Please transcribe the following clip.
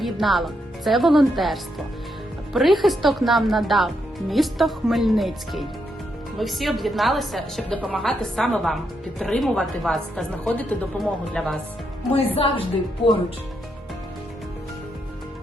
Об'єднало це волонтерство. Прихисток нам надав місто Хмельницький. Ми всі об'єдналися, щоб допомагати саме вам, підтримувати вас та знаходити допомогу для вас. Ми завжди поруч.